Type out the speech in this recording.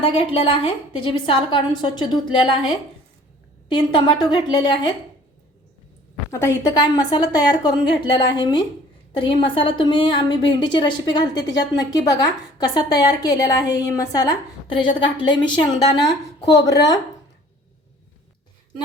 घेतलेला आहे, त्याची बी साल काढून स्वच्छ धुतलेला आहे. 3 टमाटो घेतलेले आहेत. आता इथं काय मसाला तयार करून घेतलेला आहे मी. तर ही मसाला तुम्ही आम्ही भेंडीची रेसिपी घालते त्याच्यात नक्की बघा कसा तयार केलेला आहे ही मसाला. तर ह्याच्यात घातलं मी शेंगदाणं, खोबरं.